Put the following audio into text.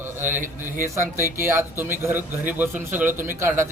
हे सांगतंय की आज तुम्ही घरी बसून सगळं तुम्ही कार्डाचं.